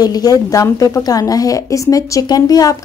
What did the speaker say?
लिए दम पे पकाना है। इसमें चिकन भी आप